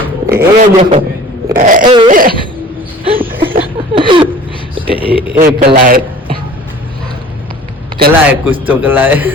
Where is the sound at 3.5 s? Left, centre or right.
Centre.